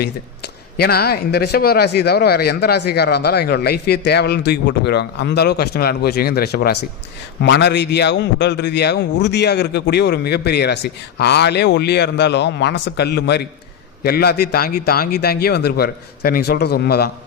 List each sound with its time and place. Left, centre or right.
0.8 s a man's voice: left